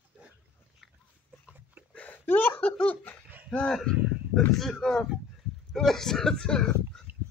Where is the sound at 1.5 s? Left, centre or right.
Right.